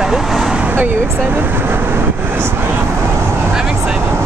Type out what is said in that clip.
Are you excited? I'm excited.